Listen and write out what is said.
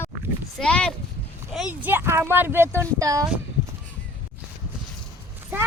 Sir, এই যে আমার বেতনটা।